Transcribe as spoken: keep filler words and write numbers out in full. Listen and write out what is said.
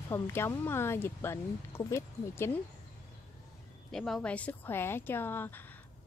Phòng chống dịch bệnh Covid mười chín để bảo vệ sức khỏe cho.